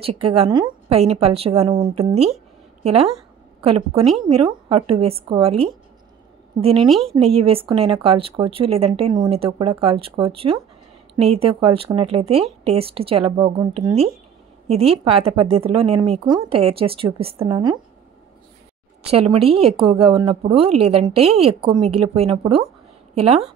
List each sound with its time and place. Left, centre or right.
0.0 s a woman's voice: right
6.9 s speech: centre
7.2 s a woman's voice: right
19.0 s a woman's voice: right